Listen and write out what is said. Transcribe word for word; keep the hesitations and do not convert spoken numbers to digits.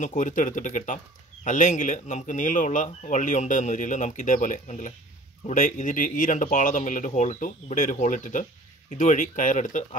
ഒന്ന് കൊരുത്തെടുത്തിട്ട് കെട്ടാം. അല്ലെങ്കിൽ നമുക്ക് നീളമുള്ള വള്ളിയുണ്ട് എന്ന രീതിയിൽ നമുക്ക് ഇതേപോലെ കണ്ടില്ലേ, ഇവിടെ ഇതിൽ ഈ രണ്ട് പാള തമ്മിലൊരു ഹോളിട്ടു, ഇവിടെ ഒരു ഹോളിട്ടിട്ട് ഇതുവഴി കയറെടുത്ത്.